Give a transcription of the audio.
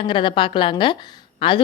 பார்க்கலாங்க. அது.